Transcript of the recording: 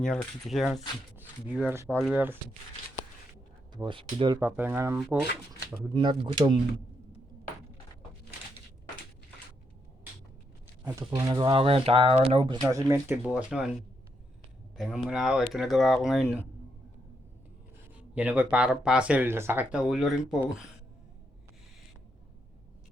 Senior citizens, viewers, followers. Tapos Pidol, papahinga naman po. Pagod na at gutom. Ito po nagawa ko ngayon. Tsaka naubos na semento. Bukas naman. Pahinga muna ako. Ito nagawa ko ngayon. No? Yan na po, parang puzzle. Sakit na ulo rin po.